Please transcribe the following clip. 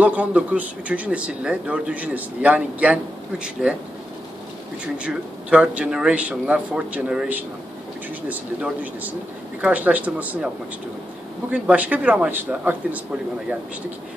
Glock 19 3. Nesille 4. Nesil, yani Gen 3 ile 3. Third Generation'la Fourth Generation'ın 3. Nesille 4. Nesilin bir karşılaştırmasını yapmak istiyorum. Bugün başka bir amaçla Akdeniz Poligon'a gelmiştik.